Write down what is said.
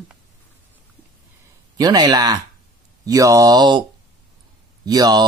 Chữ này là dộ, dộ.